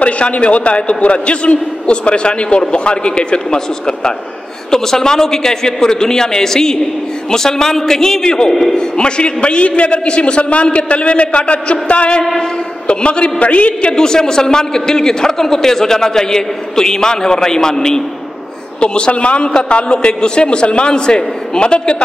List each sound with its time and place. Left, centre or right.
0.0 s a man's voice: left
13.9 s a man's voice: centre
18.8 s a man's voice: left